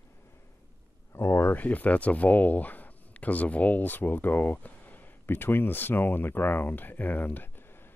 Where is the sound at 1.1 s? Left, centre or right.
Left.